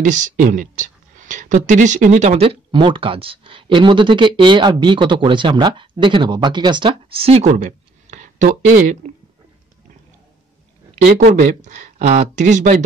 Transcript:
30 unit. তো 30 unit আমাদের মোট কাজ। এর মধ্যে থেকে এ আর বি কত করেছে আমরা দেখে নেব, বাকি কাজটা সি করবে। তো এ করবে 30 বাই।